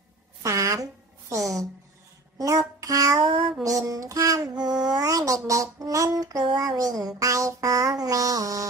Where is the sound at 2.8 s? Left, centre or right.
Right.